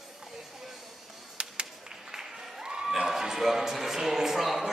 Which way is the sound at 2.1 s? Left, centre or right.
Centre.